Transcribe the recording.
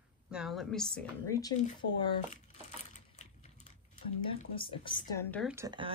Now let me see, I'm reaching for a necklace extender to add.